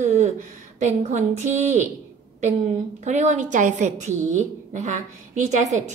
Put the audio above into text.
คือเป็นคนที่เป็นเขาเรียกว่ามีใจเศรษฐีนะคะมีใจเศรษฐี